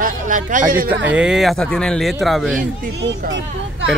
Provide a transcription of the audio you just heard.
La calle Aquí está, hasta tienen letra, ve. Intipuca. Pero